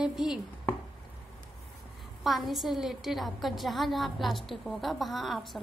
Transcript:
भी पानी से रिलेटेड आपका जहाँ जहाँ प्लास्टिक होगा वहाँ आप।